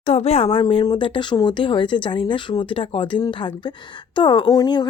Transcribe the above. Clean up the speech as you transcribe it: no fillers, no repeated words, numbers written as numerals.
তবে আমার মেয়ের মধ্যে একটা সুমতি হয়েছে, জানি না সুমতিটা কদিন থাকবে। তো উনি।